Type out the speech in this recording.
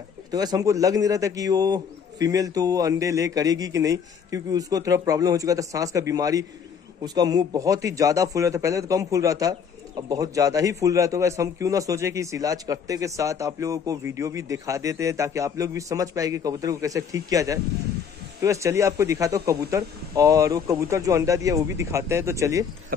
तो बस हमको लग नहीं रहा था कि वो फीमेल तो अंडे ले करेगी कि नहीं, क्योंकि उसको थोड़ा प्रॉब्लम हो चुका था, सांस का बीमारी, उसका मुंह बहुत ही ज़्यादा फूल रहा था। पहले तो कम फूल रहा था, अब बहुत ज़्यादा ही फूल रहा है। तो बस हम क्यों ना सोचे कि इस इलाज करते के साथ आप लोगों को वीडियो भी दिखा देते हैं, ताकि आप लोग भी समझ पाए कि कबूतर को कैसे ठीक किया जाए। तो बस चलिए आपको दिखाता हूँ कबूतर, और वो कबूतर जो अंडा दिया वो भी दिखाते हैं। तो चलिए।